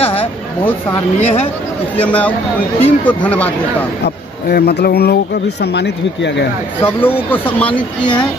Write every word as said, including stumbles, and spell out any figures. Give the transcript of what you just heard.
है, बहुत सराहनीय है, इसलिए मैं उन टीम को धन्यवाद देता हूँ। अब मतलब उन लोगों को भी सम्मानित भी किया गया है। सब लोगों को सम्मानित किए हैं।